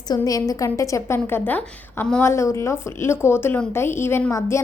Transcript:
ఎందుకంటే చెప్పాను కదా, అమ్మ వాళ్ళ ఊర్లో ఫుల్ కోతులు ఉంటాయి. ఈవెన్ మధ్యాహ్నం.